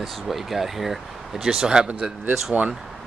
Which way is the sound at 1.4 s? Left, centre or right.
Centre.